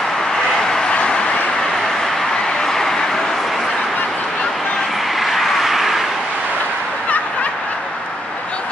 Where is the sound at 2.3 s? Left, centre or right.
Centre.